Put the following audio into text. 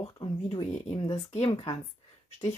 Und wie du ihr eben das geben kannst.